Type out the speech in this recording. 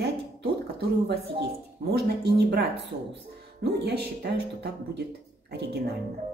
Взять тот, который у вас есть. Можно и не брать соус. Но я считаю, что так будет оригинально.